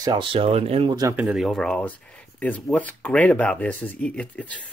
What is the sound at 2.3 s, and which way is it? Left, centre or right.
Speech, left.